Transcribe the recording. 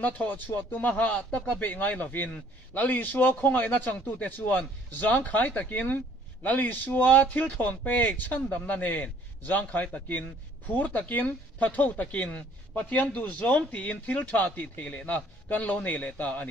Na thawh chhuah tuma hah taka beih ngai lovin Lal Isua khawngaihna changtute chuan zangkhai takin Lal Isua thil thlawn pek chhandamna nen zangkhai takin, phur takin, thatho takin Pathian duhzawng tiin thil tha tih theih lehna kan lo nei leh ta a ni.